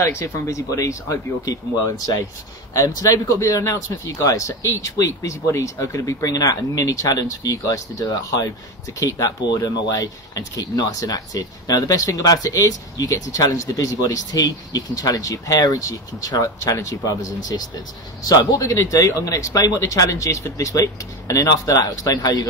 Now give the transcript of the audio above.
Alex here from Busybodies. I hope you're all keeping well and safe. Today we've got a bit of an announcement for you guys. So each week Busybodies are going to be bringing out a mini challenge for you guys to do at home to keep that boredom away and to keep nice and active. Now the best thing about it is you get to challenge the Busybodies team, you can challenge your parents, you can challenge your brothers and sisters. So what we're going to do, I'm going to explain what the challenge is for this week, and then after that I'll explain how you're